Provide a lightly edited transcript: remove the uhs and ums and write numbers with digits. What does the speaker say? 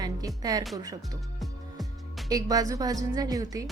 Pancake तयार करू शकतो. एक बाजू भाजून झाली होती.